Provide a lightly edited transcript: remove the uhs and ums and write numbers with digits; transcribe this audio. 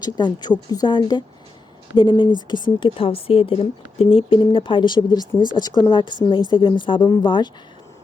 Gerçekten çok güzeldi. Denemenizi kesinlikle tavsiye ederim. Deneyip benimle paylaşabilirsiniz. Açıklamalar kısmında Instagram hesabım var.